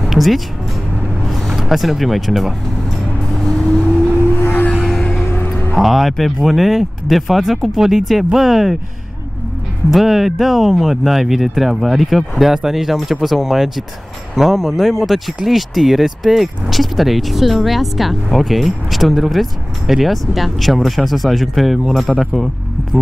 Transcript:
Zici? Hai să ne oprim aici undeva. Hai, pe bune? De față cu poliție? Bă! Bă, dă-o, mă, n-ai de treabă. Adică de asta nici n-am început să mă mai agit. Mamă, noi motocicliștii, respect! Ce spital e aici? Floreasca. Ok. Și tu unde lucrezi? Elias? Da. Și am vreo șansă să ajung pe mâna ta dacă